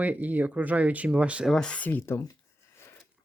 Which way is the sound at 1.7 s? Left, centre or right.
Left.